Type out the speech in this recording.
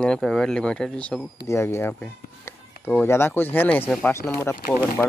Private limited, ये सब दिया गया यहाँ पे। तो ज़्यादा कुछ है नहीं इसमें। 5 नंबर आपको अगर बढ़।